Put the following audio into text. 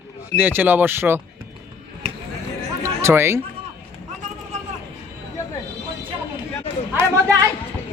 দিয়েছিল অবশ্য। থ্রোয়িং।